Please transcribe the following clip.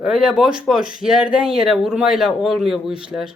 Öyle boş boş yerden yere vurmayla olmuyor bu işler.